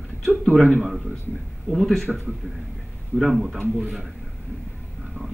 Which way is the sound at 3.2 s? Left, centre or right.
Centre.